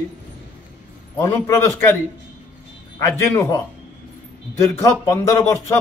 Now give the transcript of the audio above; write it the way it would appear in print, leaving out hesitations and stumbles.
ଅନୁପ୍ରବେଶକାରୀ ଆଜି ନୁହଁ, ଦୀର୍ଘ 15 ବର୍ଷ।